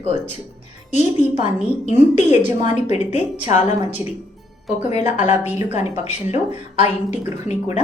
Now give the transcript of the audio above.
పెట్టుకోవచ్చు. ఈ దీపాన్ని ఇంటి యజమాని పెడితే చాలా మంచిది. ఒకవేళ అలా వీలు కాని పక్షంలో ఆ ఇంటి గృహిణి కూడా.